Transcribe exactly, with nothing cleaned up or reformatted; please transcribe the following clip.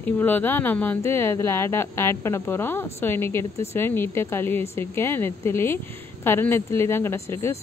இவ்வளோ தான் நம்ம வந்து அதில் ஆட் ஆட் பண்ண போகிறோம். ஸோ இன்றைக்கி எடுத்து வச்சுருக்கேன், நீட்டாக கழுவி வச்சுருக்கேன். நெத்திலி, கரு நெத்திலி தான் கிடச்சிருக்கு.